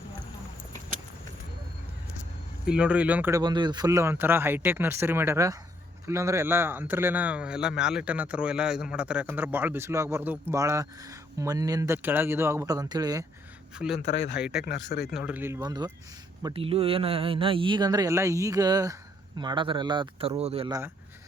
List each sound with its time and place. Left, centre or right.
2.6 s a man's voice: centre
13.7 s speech: centre
14.0 s speech: left
14.3 s speech: centre
14.6 s speech: left
15.0 s a man's voice: centre